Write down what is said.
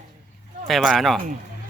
แต่ว่าเนาะ